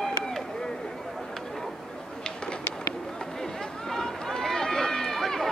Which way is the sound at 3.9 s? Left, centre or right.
Centre.